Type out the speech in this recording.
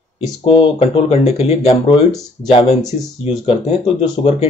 इसको कंट्रोल करने के लिए गैम्ब्रोइड्स जावेंसिस यूज करते हैं। तो जो शुगर केन